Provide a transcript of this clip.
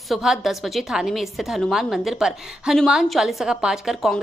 सुबह 10 बजे थाने में स्थित हनुमान मंदिर पर हनुमान चालीसा का पाठ कर कांग्रेस।